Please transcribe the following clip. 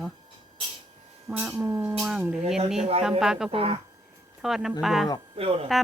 มะม่วง เดี๋ยวเย็นนี้ทำปลากระพง ทอดน้ำปลา ไม่โดนหรอก ไม่โดนเหรอ